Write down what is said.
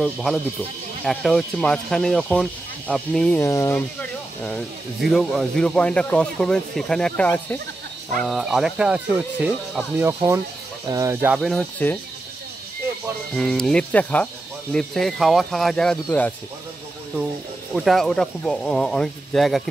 ভালো দুটো। একটা হচ্ছে মাঝখানে যখন আপনি জিরো পয়েন্টটা ক্রস করবেন সেখানে একটা আছে, আরেকটা আছে হচ্ছে আপনি যখন যাবেন হচ্ছে লেপচাখায় খাওয়া থাকার জায়গা দুটোই আছে। তো ওটা খুব অনেক জায়গা।